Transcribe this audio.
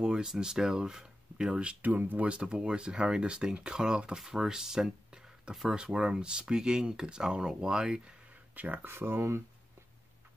Voice instead of, you know, just doing voice to voice and having this thing cut off the first word I'm speaking, because I don't know why. Jack phone.